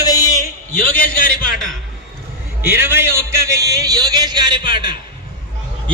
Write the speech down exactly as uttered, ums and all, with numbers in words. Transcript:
వెయ్యి యోగేష్ గారి పాట. ఇరవై ఒక్క వెయ్యి యోగేష్ గారి పాట.